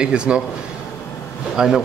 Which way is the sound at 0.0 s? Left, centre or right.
Centre.